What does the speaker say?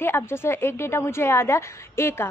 अब जैसे एक डेटा मुझे याद है ए का।